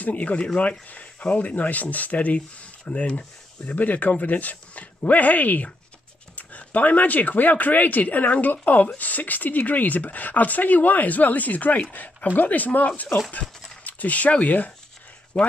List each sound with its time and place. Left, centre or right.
0.0 s speech: left
3.7 s speech: left
15.3 s speech: left